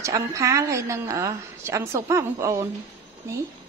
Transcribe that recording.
ឆ្អឹងផាលហើយនិងឆ្អឹងស៊ុបបងប្អូននេះ។